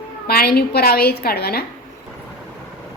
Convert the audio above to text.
પાણીની ઉપર આવે એ જ કાઢવાના.